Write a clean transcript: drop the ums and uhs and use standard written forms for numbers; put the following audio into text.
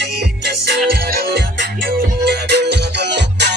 (no speech)